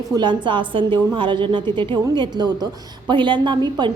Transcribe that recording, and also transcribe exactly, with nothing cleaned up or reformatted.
फुलांचं आसन देऊन महाराजांना तिथे ठेवून घेतलं होतं. पहिल्यांदा आम्ही पंच.